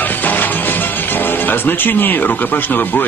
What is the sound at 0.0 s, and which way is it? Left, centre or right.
Speech, left.